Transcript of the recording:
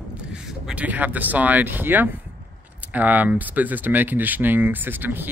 We do have the side here, split system air conditioning system.